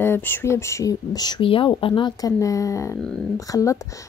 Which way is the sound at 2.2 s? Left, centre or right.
Left.